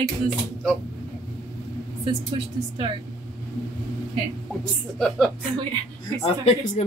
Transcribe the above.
Like this. Oh. It says push to start. Okay. So we started. I think it's gonna.